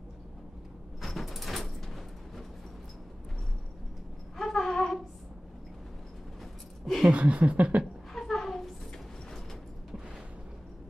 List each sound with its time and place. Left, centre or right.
1.0 s music: centre
4.4 s wind instrument: centre
7.1 s speech: right
8.1 s a sound: centre